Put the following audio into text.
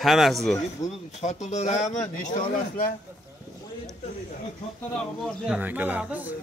Hammasi zo'r. Buni sotilaverami? Nechta olasizlar? Mana akalarimiz.